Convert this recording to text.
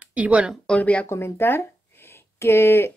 Y bueno, os voy a comentar que